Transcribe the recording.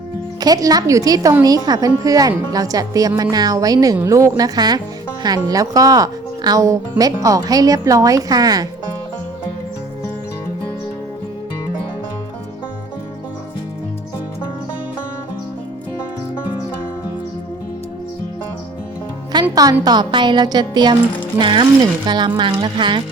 เคล็ดลับอยู่ที่ตรงนี้ค่ะเพื่อนๆ เราจะเตรียมมะนาวไว้1ลูกนะคะ หั่นแล้วก็เอาเม็ดออกให้เรียบร้อยค่ะ ขั้นตอนต่อไปเราจะเตรียมน้ำ1กะละมังนะคะ